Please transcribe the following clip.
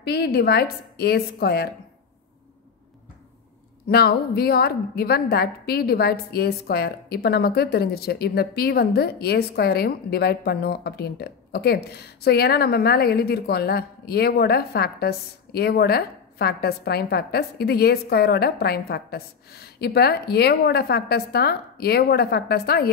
P divides a square. Now we are given that p divides a square. இப்போ நமக்கு தெரிஞ்சிருச்சு இந்த p வந்து a ஸ்கொயரையும் டிவைட் பண்ணும் அப்படின்ட்டு. ஓகே, ஸோ ஏன்னா நம்ம மேலே எழுதியிருக்கோம்ல, ஏவோட factors prime factors, இது ஏ ஸ்கொயரோட ப்ரைம் ஃபேக்டர்ஸ். இப்போ ஏவோட ஃபேக்டர்ஸ் தான்.